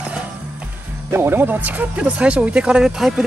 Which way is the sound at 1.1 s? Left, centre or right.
Centre.